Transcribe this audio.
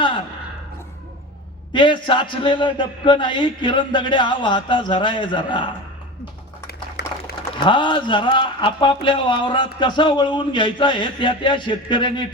ते साचलेलं डबकं नाही किरण दगडे, हा वाहता झरा आहे झरा. हा झरा आपापल्या वावरात कसा वळवून घ्यायचा हे त्या त्या शेतकऱ्यांनी.